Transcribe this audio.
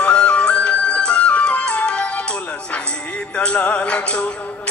తులసీ దళాలతో.